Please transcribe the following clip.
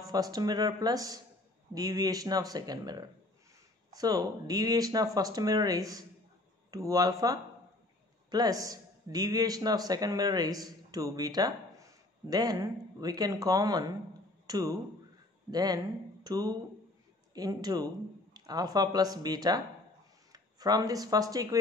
First mirror plus deviation of second mirror. So deviation of first mirror is 2 alpha plus deviation of second mirror is 2 beta. Then we can common 2, then 2 into alpha plus beta. From this first equation.